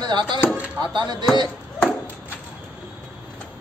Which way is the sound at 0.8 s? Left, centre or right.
Right.